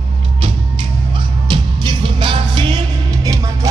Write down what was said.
Kids were laughing in my class.